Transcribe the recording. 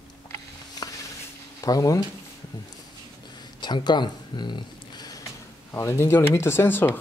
다음은 잠깐 landing gear limit 센서.